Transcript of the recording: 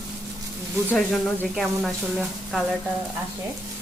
বোঝার জন্য যে কেমন আসলে কালারটা আসে।